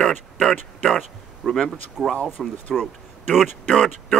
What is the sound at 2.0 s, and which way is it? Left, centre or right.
Speech, centre.